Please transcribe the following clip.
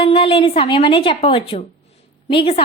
లేని సమయమనే చెప్పవచ్చు. మీకు.